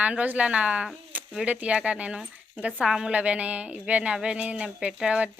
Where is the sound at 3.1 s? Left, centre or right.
Right.